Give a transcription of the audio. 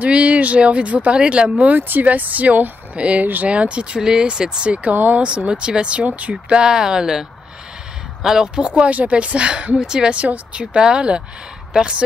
Aujourd'hui, j'ai envie de vous parler de la motivation et j'ai intitulé cette séquence Motivation, tu parles. Alors pourquoi j'appelle ça Motivation, tu parles? Parce